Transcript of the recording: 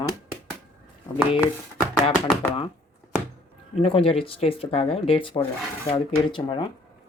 அப்படியே டேப் பண்ணிக்கலாம். இன்னும் கொஞ்சம் ரிச் டேஸ்ட்டுக்காக டேட்ஸ் போடுறேன், அதாவது பேரிச்சம்பழம்.